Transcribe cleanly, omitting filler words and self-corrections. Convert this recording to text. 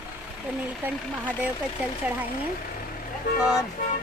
तो नीलकंठ महादेव का जल चढ़ाएंगे और।